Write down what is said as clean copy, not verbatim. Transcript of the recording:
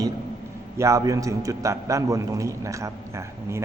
ยาวไปจนถึงจุดตัดด้านบนตรงนี้นะครับตรงนี้